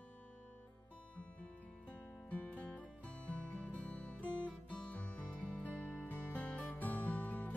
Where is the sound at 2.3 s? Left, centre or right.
Left.